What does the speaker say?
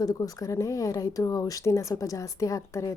ಅದಕ್ಕೋಸ್ಕರನೇ ರೈತರು ಔಷಧಿನ ಸ್ವಲ್ಪ ಜಾಸ್ತಿ ಹಾಕ್ತಾರೆ.